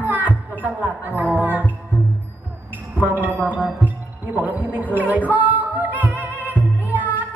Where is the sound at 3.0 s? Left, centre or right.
Right.